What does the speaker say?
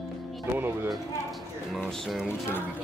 Doing over there? You know what I'm saying? We finna be.